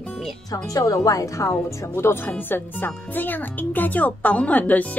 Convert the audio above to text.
面。长袖的外套我全部都穿身上，这样应该就有保暖的效。